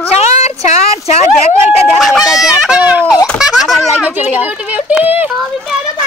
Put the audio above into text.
ছাড় ছাড় ছাড়, দেখো এটা, দেখো এটা, দেখো। আবার লাইনে চলে যাও।